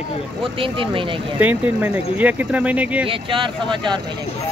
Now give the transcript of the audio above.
वो 3-3 महीने की है। 3-3 महीने की। ये कितने महीने की है? ये 4-4.25 महीने की।